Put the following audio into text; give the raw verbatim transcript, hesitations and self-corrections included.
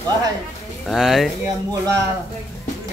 Quá hay. Đấy. Anh em mua loa.